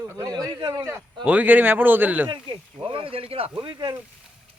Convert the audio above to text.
ഓവി കയറി മേപ്പോട്ട് പോകത്തില്ലല്ലോ. ഓവി കയറും.